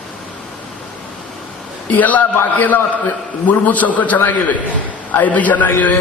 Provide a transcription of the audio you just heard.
ಈಗೆಲ್ಲ ಬಾಕಿ ಎಲ್ಲ ಮೂಲಭೂತ ಸೌಕರ್ಯ ಚೆನ್ನಾಗಿವೆ, IB ಚೆನ್ನಾಗಿವೆ.